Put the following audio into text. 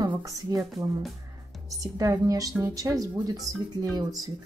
К светлому. Всегда внешняя часть будет светлее у цветка.